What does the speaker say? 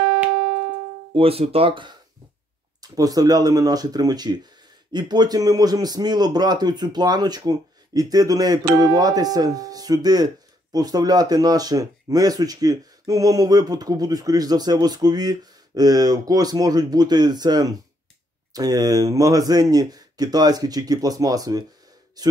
Ось отак поставляли ми наші тримачі. І потім ми можемо сміло брати оцю планочку, йти до неї прививатися, сюди поставляти наші мисочки. Ну, в моєму випадку будуть, скоріш за все, воскові. В когось можуть бути це магазинні, китайські чи які пластмасові.